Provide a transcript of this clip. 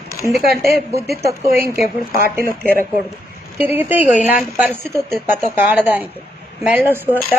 ఎందుకంటే బుద్ధి తక్కువ, ఇంకెప్పుడు పార్టీలో తిరగకూడదు. తిరిగితే ఇగో ఇలాంటి పరిస్థితి వస్తుంది ప్రతి ఒక్క ఆడదానికి. మెళ్ళ.